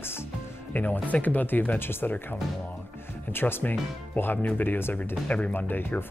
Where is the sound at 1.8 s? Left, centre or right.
Left.